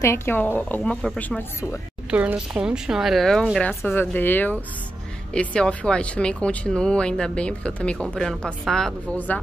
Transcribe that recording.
Tem aqui, ó, alguma cor pra chamar de sua. Turnos continuarão, graças a Deus. Esse off-white também continua, ainda bem, porque eu também comprei ano passado. Vou usar.